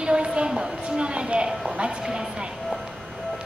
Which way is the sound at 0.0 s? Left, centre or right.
Right.